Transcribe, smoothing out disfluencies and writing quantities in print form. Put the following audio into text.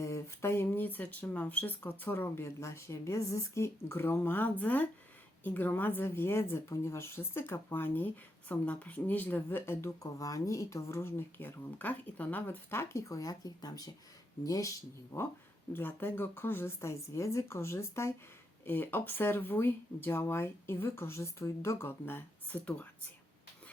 W tajemnicy trzymam wszystko, co robię dla siebie. Zyski gromadzę i gromadzę wiedzę, ponieważ wszyscy kapłani są nieźle wyedukowani i to w różnych kierunkach, i to nawet w takich, o jakich nam się nie śniło. Dlatego korzystaj z wiedzy, korzystaj, obserwuj, działaj i wykorzystuj dogodne sytuacje.